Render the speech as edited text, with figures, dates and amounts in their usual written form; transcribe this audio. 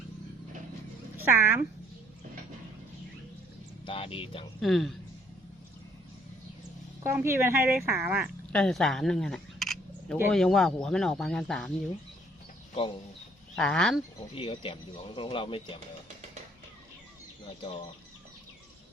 3 ตาดีจัง อืม กล้องพี่เป็นให้เลข3อ่ะ ก็3นั่นไงน่ะหนูก็ยังว่าหัวมันออกมางาน3อยู่ กล้อง 3 ของพี่เขาแจ่มอยู่ของเราไม่แจ่มเลยหน้าจอ